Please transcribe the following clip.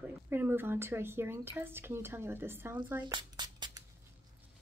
We're going to move on to a hearing test. Can you tell me what this sounds like?